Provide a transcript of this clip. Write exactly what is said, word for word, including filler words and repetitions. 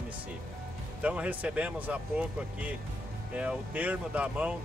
Município. Então recebemos há pouco aqui é, o termo da mão.